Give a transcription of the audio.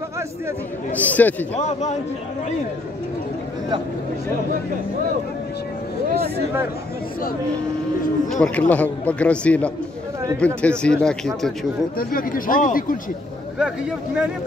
ستاتية. تبارك الله بقرة زينة وبنتها زينة كي تشوفوا. شحال قلتي كلشي؟ باكية ب 80.